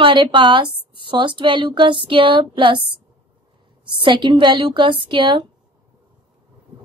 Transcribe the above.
हमारे पास first value का square plus second value का स्क्वायर।